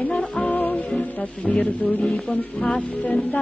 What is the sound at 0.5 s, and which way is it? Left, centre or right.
Music, left.